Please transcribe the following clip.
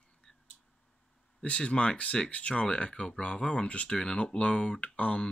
This is Mike 6 Charlie Echo Bravo. I'm just doing an upload on